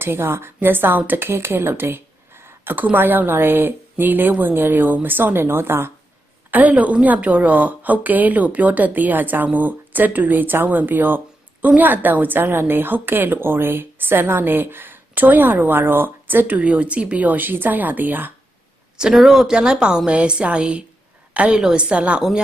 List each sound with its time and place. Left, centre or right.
0.0 s a woman's voice: right
2.7 s a woman's voice: right
6.5 s a woman's voice: right
19.1 s speech: centre
19.5 s a woman's voice: centre